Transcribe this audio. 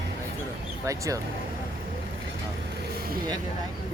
Raichur.